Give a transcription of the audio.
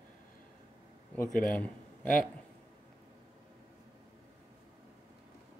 Look at him. Yeah.